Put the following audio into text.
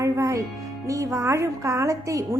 வாழ்வாய். நீ வாழும் காலத்தை.